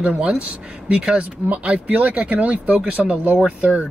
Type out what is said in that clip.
Than once, because I feel like I can only focus on the lower third.